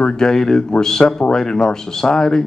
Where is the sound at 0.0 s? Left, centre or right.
Centre.